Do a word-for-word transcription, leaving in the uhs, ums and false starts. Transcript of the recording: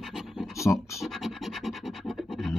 Socks.